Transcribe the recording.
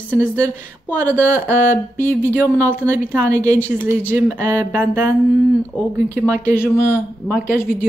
Bu arada bir videomun altına bir tane genç izleyicim benden o günkü makyaj video.